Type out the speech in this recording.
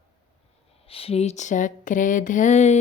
Shri Chakradhar.